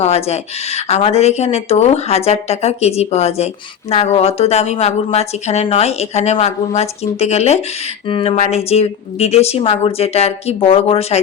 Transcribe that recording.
পাওয়া যায়। আমাদের এখানে তো 1000 টাকা কেজি পাওয়া যায়। না গো, অত দামি মাগুর মাছ এখানে নয়। এখানে মাগুর মাছ কিনতে গেলে মানে যে বিদেশি মাগুর যেটা আর কি, বড় বড় সাইজ।